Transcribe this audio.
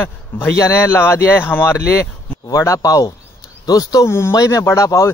भैया ने लगा दिया है हमारे लिए वड़ा पाव। दोस्तों मुंबई में वड़ा पाव।